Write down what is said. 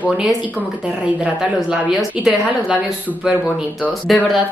Pones y como que te rehidrata los labios y te deja los labios súper bonitos. De verdad.